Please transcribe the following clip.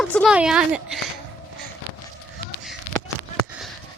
Yaptılar yani.